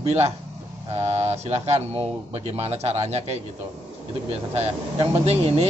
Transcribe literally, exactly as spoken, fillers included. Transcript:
Lah, uh, silahkan mau bagaimana caranya kayak gitu. Itu kebiasaan saya. Yang penting ini.